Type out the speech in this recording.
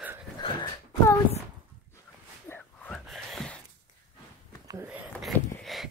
Close.